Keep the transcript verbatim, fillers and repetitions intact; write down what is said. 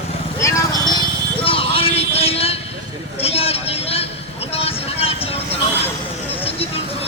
ஏன்னா வந்து ஏதோ ஆரணி கிளையில, செய்யாறு கிளையில, வந்தவாசி நகராட்சியில் வந்து நாம இதை செஞ்சுட்டோம்னு சொல்லி.